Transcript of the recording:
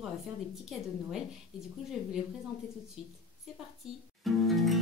Faire des petits cadeaux de Noël et du coup je vais vous les présenter tout de suite. C'est parti!